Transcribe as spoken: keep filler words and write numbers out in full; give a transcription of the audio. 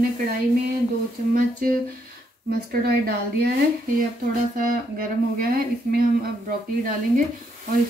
मैंने कढ़ाई में दो चम्मच मस्टर्ड ऑयल डाल दिया है। ये अब थोड़ा सा गर्म हो गया है। इसमें हम अब ब्रोकली डालेंगे और।